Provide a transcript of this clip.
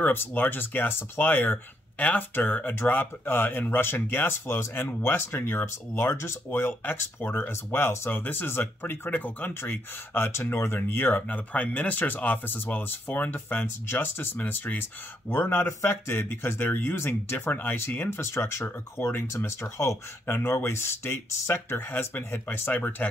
Europe's largest gas supplier after a drop in Russian gas flows and Western Europe's largest oil exporter as well. So this is a pretty critical country to Northern Europe. Now, the Prime Minister's office, as well as foreign defense, justice ministries, were not affected because they're using different IT infrastructure, according to Mr. Hope. Now, Norway's state sector has been hit by cyber attacks.